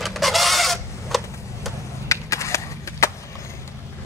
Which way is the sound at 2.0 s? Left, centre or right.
Left.